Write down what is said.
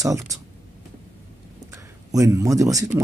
Salt. When ماضي بسيط.